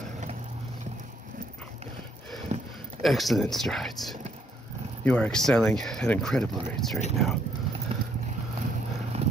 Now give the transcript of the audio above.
Excellent strides. You are excelling at incredible rates right now.